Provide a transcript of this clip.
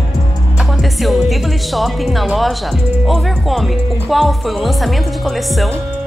Aconteceu no Tivoli Shopping, na loja Overcome, o qual foi um lançamento de coleção.